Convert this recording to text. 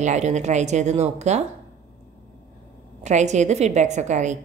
എല്ലാവരും ഒന്ന് ട്രൈ ചെയ്ത് നോക്കുക. ട്രൈ ചെയ്ത് ഫീഡ്ബാക്സൊക്കെ അറിയിക്കുക.